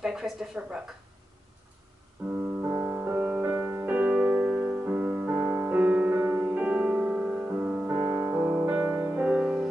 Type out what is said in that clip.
By Christopher Rooke.